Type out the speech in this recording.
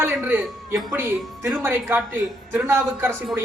என்று எப்படி திருமறை காட்டில் திருநாவுக்கரசினுடைய